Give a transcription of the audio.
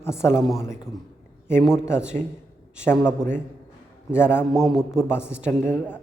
আসসালামু আলাইকুম। এই মুহূর্তে আছি শ্যামলাপুরে। যারা মোহাম্মদপুর বাস স্ট্যান্ডের